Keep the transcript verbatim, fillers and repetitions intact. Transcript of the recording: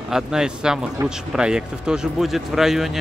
Одна из самых лучших проектов тоже будет в районе.